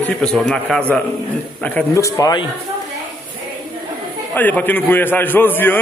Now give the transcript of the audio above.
Aqui, pessoal, na casa dos meus pais. Aí, pra quem não conhece, a Josiane.